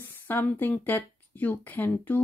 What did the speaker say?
Something that you can do.